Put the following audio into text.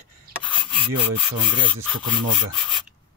Делается, он грязи сколько много.